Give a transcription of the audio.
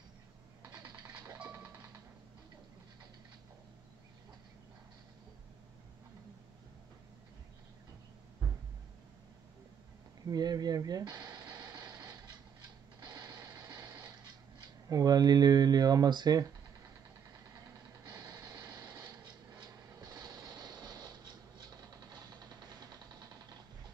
Viens, viens, viens. On va aller les ramasser.